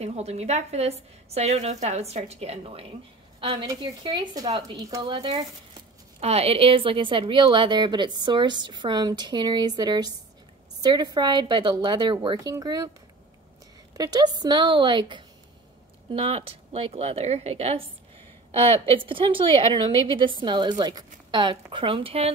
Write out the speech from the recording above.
Holding me back for this, so I don't know if that would start to get annoying. And if you're curious about the EcoLeather, it is, like I said, real leather, but it's sourced from tanneries that are certified by the Leather Working Group. But it does smell like, not like leather, I guess. It's potentially, I don't know, maybe the smell is like chrome tan.